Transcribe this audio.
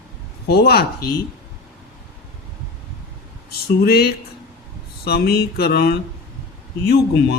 હોવાથી સુરેખ સમીકરણ યુગ્મ.